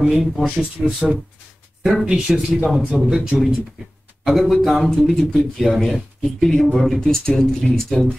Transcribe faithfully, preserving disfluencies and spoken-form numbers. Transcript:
Remain cautiously और सरप्टिशियसली का मतलब होता है चोरी चुपके। अगर कोई काम चोरी चुपके किया गया तो उसके लिए हम वर्ड लिखते हैं स्टेल्थली। स्टेल्थ।